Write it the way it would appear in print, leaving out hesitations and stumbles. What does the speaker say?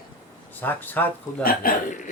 સાક્ષાત ખુદા છે.